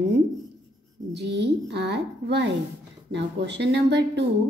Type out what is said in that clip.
Now question number 2.